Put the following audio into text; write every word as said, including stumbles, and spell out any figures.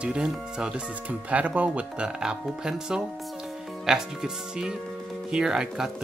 Student, so this is compatible with the Apple Pencil. As you can see here, I got the